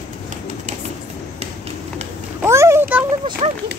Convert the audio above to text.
Oi, danggipa salgi.